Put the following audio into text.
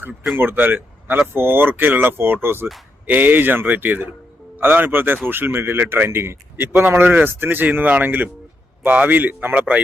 സ്ക്രിപ്റ്റും കൊടുത്താൽ നല്ല 4Kയിലുള്ള photos AI generate ചെയ്ത് തരും. അതാണ് ഇപ്പോഴത്തെ സോഷ്യൽ മീഡിയയിലെ ട്രെൻഡിങ്. ഇപ്പൊ നമ്മളൊരു രസത്തിന് ചെയ്യുന്നതാണെങ്കിലും ഭാവിയിൽ നമ്മളെ.